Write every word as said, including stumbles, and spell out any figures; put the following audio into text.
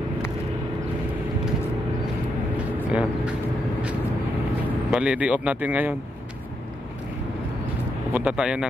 Ayan. Bali, day off natin ngayon. Pupunta tayo ng